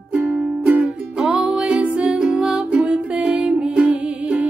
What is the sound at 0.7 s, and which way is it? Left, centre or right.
Music, centre.